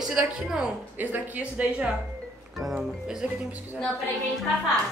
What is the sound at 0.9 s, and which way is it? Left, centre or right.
A woman's voice, right.